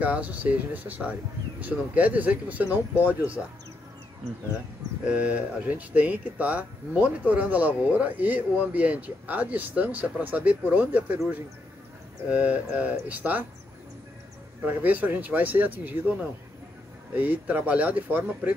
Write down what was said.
Caso seja necessário. Isso não quer dizer que você não pode usar. Né? A gente tem que estar monitorando a lavoura e o ambiente à distância para saber por onde a ferrugem está, para ver se a gente vai ser atingido ou não. E trabalhar de forma preventiva.